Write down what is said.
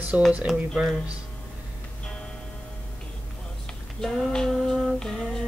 Swords in reverse. Love.